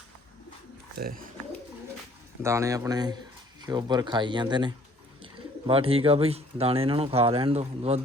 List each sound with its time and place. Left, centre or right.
0.9 s speech: right
2.4 s speech: centre